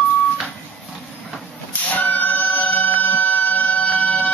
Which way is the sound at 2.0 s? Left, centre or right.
Left.